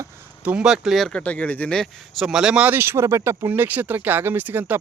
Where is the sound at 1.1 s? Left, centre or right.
Left.